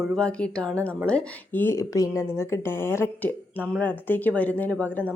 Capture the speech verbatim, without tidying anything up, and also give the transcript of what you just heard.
ഒഴിവാക്കിയിട്ടാണ് നമ്മൾ ഈ പിന്നെ നിങ്ങൾക്ക് ഡയറക്റ്റ് നമ്മുടെ അടുത്തേക്ക് വരുന്നതിന് പകരം.